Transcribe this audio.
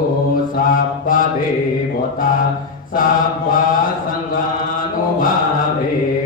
Sabbadevatā sabbasaṅghānubhāvena.